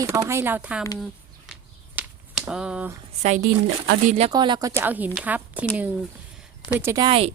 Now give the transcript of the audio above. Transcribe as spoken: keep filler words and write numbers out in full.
เขาให้เราทำ เอ่อใส่ดินเอาดินแล้วก็เราก็จะเอาหินทับทีหนึ่งเพื่อจะได้